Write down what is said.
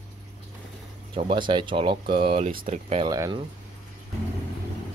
Coba saya colok ke listrik PLN.